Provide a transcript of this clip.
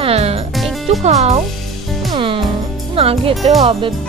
হ্যাঁ একটু খাও। না খেতে হবে।